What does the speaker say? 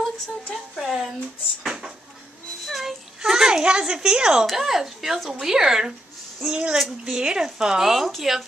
Looks so different. Hi. Hi, how's it feel? Good. Feels weird. You look beautiful. Thank you.